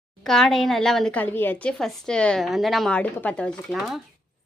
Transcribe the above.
காடையை நல்லா வந்து கழுவியாச்சு. ஃபஸ்ட்டு வந்து நம்ம அடுப்பை பற்ற வச்சுக்கலாம்.